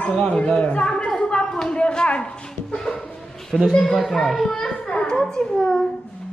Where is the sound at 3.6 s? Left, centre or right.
Centre.